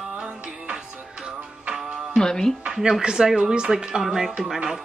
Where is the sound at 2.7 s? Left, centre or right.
Centre.